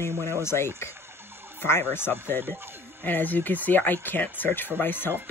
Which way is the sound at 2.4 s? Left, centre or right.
Right.